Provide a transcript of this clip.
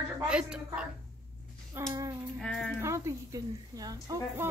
Box in the car. I don't think you can. Yeah. Oh, well.